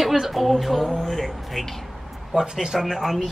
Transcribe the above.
It was awful. No, like, what's this on me?